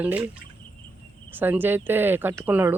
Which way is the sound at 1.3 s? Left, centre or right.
Centre.